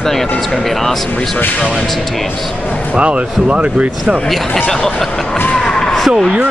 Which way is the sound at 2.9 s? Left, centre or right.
Right.